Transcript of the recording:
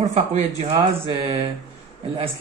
مرفق ويا الجهاز.